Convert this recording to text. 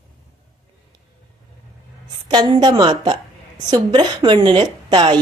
ಸ್ಕಂದಮಾತ, ಸುಬ್ರಹ್ಮಣ್ಯನ ತಾಯಿ.